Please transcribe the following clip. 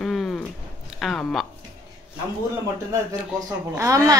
ஆமா, நம்ம ஊர்ல மட்டும்தான் அது பேரு கோசா பழம். ஆமா.